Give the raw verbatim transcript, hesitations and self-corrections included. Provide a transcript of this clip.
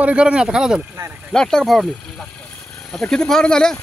गरज नाही आता, खरा झालं. नाही नाही. लास्ट टाका फवारणी. आता किती फवारणी झाल्या?